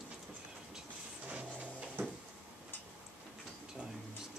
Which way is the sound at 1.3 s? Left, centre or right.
Right.